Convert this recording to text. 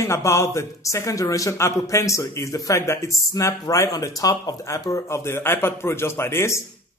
About the second generation Apple Pencil is the fact that it snapped right on the top of the iPad Pro just like this.